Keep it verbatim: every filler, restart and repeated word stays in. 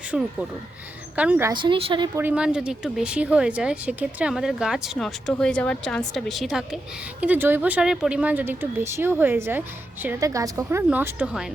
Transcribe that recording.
শুরু করুন। কারণ রাসায়নিক সারের পরিমাণ যদি একটু বেশি হয়ে যায়, সেক্ষেত্রে আমাদের গাছ নষ্ট হয়ে যাওয়ার চান্সটা বেশি থাকে। কিন্তু জৈব সারের পরিমাণ যদি একটু বেশিও হয়ে যায়, সেটাতে গাছ কখনো নষ্ট হয় না।